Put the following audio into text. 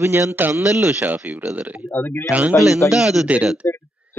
ഞാൻ തന്നല്ലോ ഷാഫി ബ്രദറെ. അതെങ്ങനെയാണ് താങ്കൾ എന്താ അത് തരാത്ത?